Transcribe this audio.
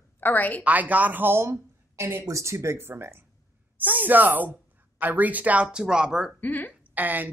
All right. I got home and it was too big for me. Nice. So I reached out to Robert and